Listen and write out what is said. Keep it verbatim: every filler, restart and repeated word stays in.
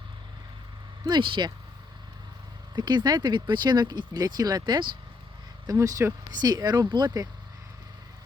Ну і ще. Такий, знаєте, відпочинок і для тіла теж, тому що всі роботи.